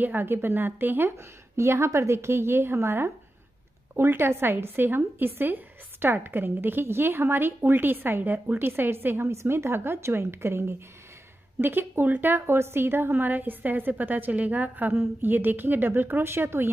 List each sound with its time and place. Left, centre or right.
0.0 s a woman's voice: right